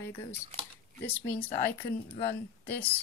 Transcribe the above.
Goes. This means that I can run this.